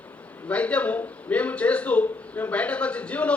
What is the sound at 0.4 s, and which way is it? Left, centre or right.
A man's voice, centre.